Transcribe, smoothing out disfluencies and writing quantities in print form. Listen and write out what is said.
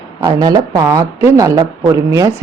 அதனால் பார்த்து நல்லா பொறுமையாக.